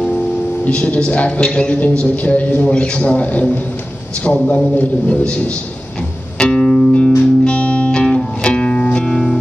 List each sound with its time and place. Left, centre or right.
0.7 s a man's voice: left
6.3 s music: centre